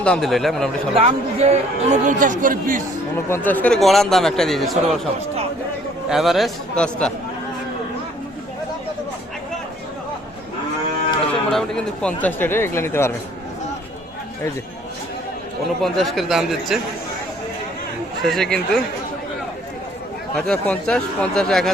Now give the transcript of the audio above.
দাম দিল এটা মোটামুটি সর্বোচ্চ? দাম দিছে 49 করে পিস। 49 করে গড়ান দাম একটা দিয়েছে, ছোট বড় সব। এভারেজ 10টা। আচ্ছা, মোটামুটি কিন্তু 50 রেটে এগুলো নিতে পারবে। এই যে 49 করে দাম দিচ্ছে, শেষে কিন্তু হয়তো 50 50 1000।